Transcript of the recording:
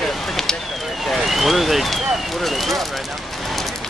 What are they doing right now?